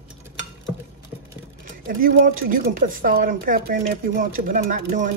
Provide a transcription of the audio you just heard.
If you want to, you can put salt and pepper in there if you want to, but I'm not doing